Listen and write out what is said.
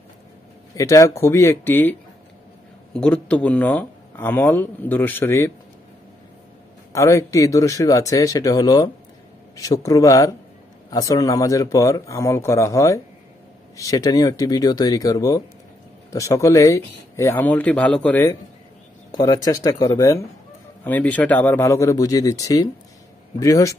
এটা খুবই একটি গুরুত্বপূর্ণ আমল দুরূদ শরীফ। আরও একটি দুরূদ শরীফ আছে, সেটা হলো শুক্রবার আসর নামাজের পর আমল করা হয়, সেটা নিয়েও একটি ভিডিও তৈরি করব। তো সকলেই এই আমলটি ভালো করে করার চেষ্টা করবেন। আমি বিষয়টা আবার ভালো করে বুঝিয়ে দিচ্ছি। বৃহস্পতি।